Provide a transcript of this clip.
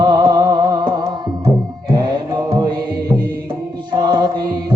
কেন এই হিংসা?